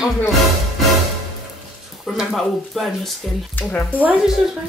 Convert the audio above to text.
Okay. Remember, it will burn your skin. Okay. Why is it so spicy?